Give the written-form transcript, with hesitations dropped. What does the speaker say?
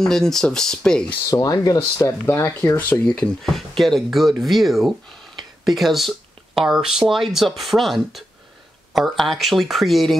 Abundance of space. So I'm going to step back here so you can get a good view, because our slides up front are actually creating